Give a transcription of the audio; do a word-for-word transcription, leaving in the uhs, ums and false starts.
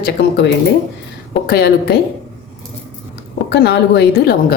చెక్క ముక్క వేయండి, ఒక్క యాలుక్కాయ, ఒక్క నాలుగు ఐదు లవంగాలు.